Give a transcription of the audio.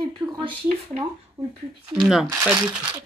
Le plus grand chiffre, non? Ou le plus petit? Non, pas du tout.